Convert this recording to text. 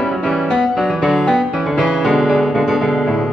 (no speech)